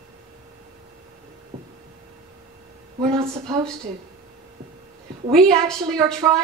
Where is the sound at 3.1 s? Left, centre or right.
Centre.